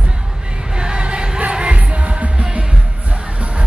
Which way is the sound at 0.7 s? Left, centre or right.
Right.